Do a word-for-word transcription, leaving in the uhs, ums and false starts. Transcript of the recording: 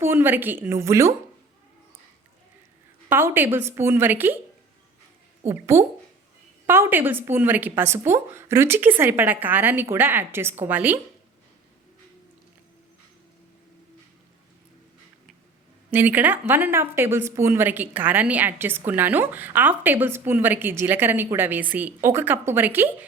Spoon వరకు నువ్వులు, పావు టేబుల్ స్పూన్ వరకు ఉప్పు, పావు టేబుల్ స్పూన్ వరకు పసుపు, రుచికి సరిపడా కారాన్ని కూడా యాడ్ చేసుకోవాలి. నేను ఇక్కడ one and half table spoon వరకు కారాన్ని యాడ్ చేసుకున్నాను. Half table spoon వరకు జీలకర్రని కూడా వేసి ఒక కప్పు వరకు.